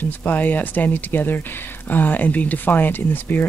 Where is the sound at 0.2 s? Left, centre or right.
Left.